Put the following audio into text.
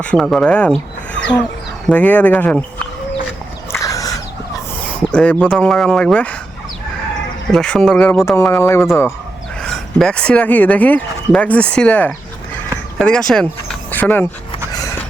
পড়াশোনা করেন? দেখি এদিকে আসেন। এই বোতাম লাগানো লাগবে, এটা সুন্দর করে বোতাম লাগানো লাগবে তো। ব্যাগ ছিঁড়া কি দেখি, ব্যাগ যে ছিঁড়া। এদিকে আসেন, শোনেন।